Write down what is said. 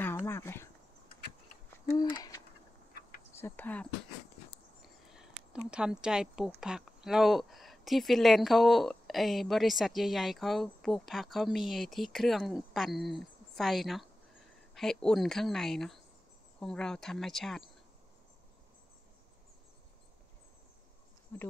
นาวมากเลย สภาพ ต้องทำใจปลูกผัก เราที่ฟินแลนด์เขาบริษัทใหญ่ๆเขาปลูกผักเขามีที่เครื่องปั่นไฟเนาะ ให้อุ่นข้างในเนาะ ของเราธรรมชาติ มาดู